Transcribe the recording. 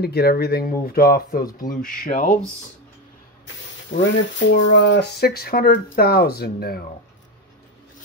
To get everything moved off those blue shelves. We're in it for 600,000 now.